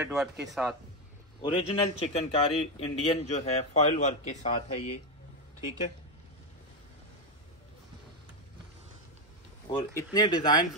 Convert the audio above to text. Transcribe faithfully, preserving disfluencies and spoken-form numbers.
Work के साथ original chikankari Indian जो है फॉइल वर्क के साथ है ये, ठीक है। और इतने डिज़ाइन।